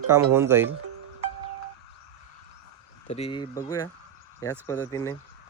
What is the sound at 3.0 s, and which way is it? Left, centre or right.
Speech, centre.